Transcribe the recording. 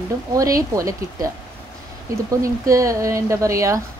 രണ്ടും ഒരേപോലെ കിട്ടുക. ഇതിപ്പോൾ നിങ്ങൾക്ക് എന്താ പറയുക,